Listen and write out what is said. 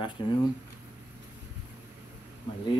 Afternoon. My latest.